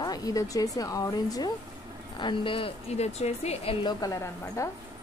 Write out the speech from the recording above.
ఇది వచ్చేసి orange and ఇది వచ్చేసి ఎల్లో కలర్ అనమాట.